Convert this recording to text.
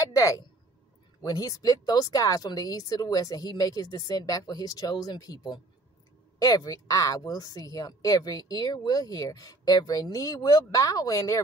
Day, when he split those skies from the east to the west and he make his descent back for his chosen people, every eye will see him, every ear will hear, every knee will bow, and every